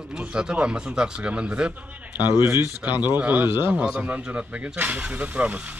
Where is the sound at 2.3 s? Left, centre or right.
Right.